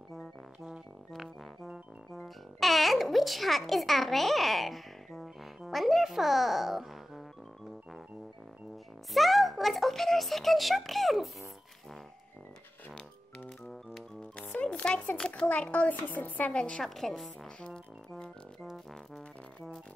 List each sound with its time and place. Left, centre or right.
0.7 s music: centre
5.7 s a child's voice: centre
9.1 s music: centre
14.3 s music: left
15.1 s a child's voice: centre
15.4 s a woman's voice: left
16.5 s a child's voice: centre
16.8 s music: centre
17.6 s music: centre